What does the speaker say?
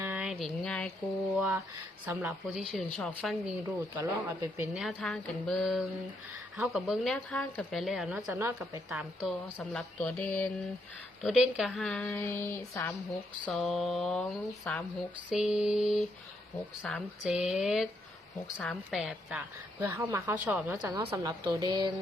ายเล่นง่ายกว่าสำหรับผู้ที่ชื่นชอบฟันวิ่งรูดก็ลองเอาไปเป็นแนวทางกันเบิงเฮากับเบิงแนวทางกันไปแล้วเนาะจะนอกกับไปตามตัวสำหรับตัวเด่น ตัวเด่นก็ให้362 364 637 638จ้ะเพื่อเข้ามาเข้าชอบเนาะจ้ะเนาะสำหรับตัวเด่น